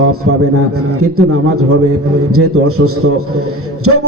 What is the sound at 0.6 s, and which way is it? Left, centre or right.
Speech, right.